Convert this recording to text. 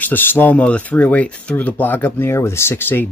The slow-mo, the 308 threw the block up in the air with a 6.8